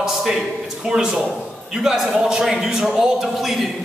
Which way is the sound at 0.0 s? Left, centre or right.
Centre.